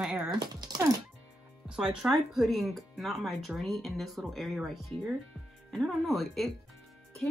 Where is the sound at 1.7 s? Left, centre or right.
Centre.